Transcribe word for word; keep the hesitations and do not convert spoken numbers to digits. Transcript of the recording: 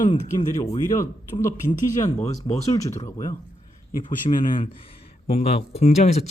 느낌들이 오히려 좀 더 빈티지한 멋, 멋을 주더라고요. 이 보시면은 뭔가 공장에서.